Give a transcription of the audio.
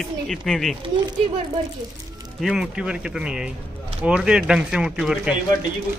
इतनी दी। मुट्ठी भर भर के। ये मुट्ठी भर के तो नहीं आई, और दे ढंग से मुट्ठी भर के।